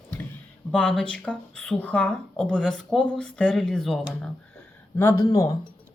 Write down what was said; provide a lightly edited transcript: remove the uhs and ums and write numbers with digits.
Баночка суха, обов'язково стерилізована. На дно.